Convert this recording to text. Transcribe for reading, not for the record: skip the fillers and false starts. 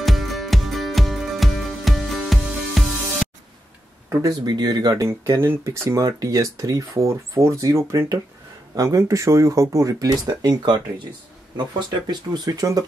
Today's video regarding Canon Pixma TS3440 printer. I'm going to show you how to replace the ink cartridges. Now first step is to switch on the